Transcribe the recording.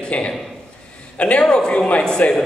Can. A narrow view might say that